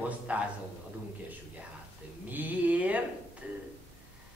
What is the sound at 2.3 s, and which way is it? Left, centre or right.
Speech, right.